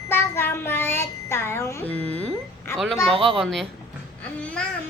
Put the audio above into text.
아빠가 말했어요. 얼른 먹어, 건우야. 엄마.